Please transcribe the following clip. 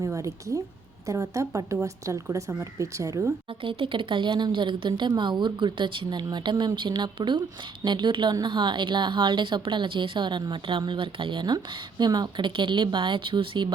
వారికి. తర్వాత పట్టు వస్త్రాలు కూడా సమర్పించారు. నాకైతే ఇక్కడ కళ్యాణం జరుగుతుంటే మా ఊరు గుర్తొచ్చిందనమాట. మేము చిన్నప్పుడు నెల్లూరులో ఉన్న ఇలా హాలిడేస్ అప్పుడు అలా చేసేవారు అనమాట రాముల వారి కళ్యాణం. మేము అక్కడికి వెళ్ళి బాగా చూసి.